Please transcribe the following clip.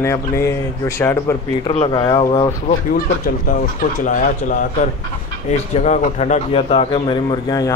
मैंने अपने जो शेड पर पीटर लगाया हुआ है उसको फ्यूल पर चलता है, उसको चलाया, चलाकर इस जगह को ठंडा किया ताकि मेरी मुर्गियाँ यहाँ।